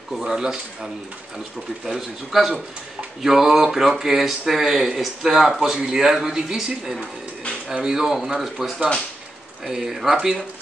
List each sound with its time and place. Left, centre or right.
0.2 s speech: centre
1.9 s speech: centre